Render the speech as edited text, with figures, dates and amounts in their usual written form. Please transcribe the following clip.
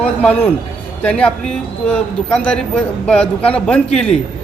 मानून त्यांनी आपली दुकानदारी दुकानं बंद केली.